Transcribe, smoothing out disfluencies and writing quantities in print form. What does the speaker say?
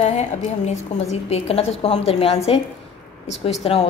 है। अभी हमने इसको मज़ीद बेक करना, तो इसको हम दरमियान से इसको इस तरह।